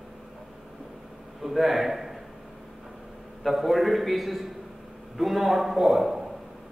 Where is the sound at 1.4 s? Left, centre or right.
Centre.